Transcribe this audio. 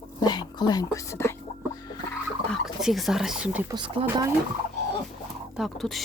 Легенько, легенько сідай. Так, цих зараз сюди поскладаю. Так, тут.